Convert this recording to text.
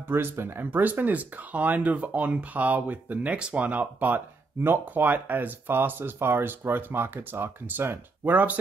Brisbane, and Brisbane is kind of on par with the next one up, but not quite as fast as far as growth markets are concerned. Where I've